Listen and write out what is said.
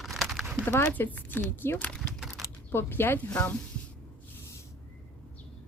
20 стіків по 5 грам.